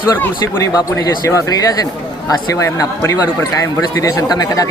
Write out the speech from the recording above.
ઈશ્વર તુલસીપુરી બાપુની જે સેવા કરી રહ્યા છે ને, આ સેવા એમના પરિવાર ઉપર કાયમ વરસતી રહેશે. અને તમે કદાચ.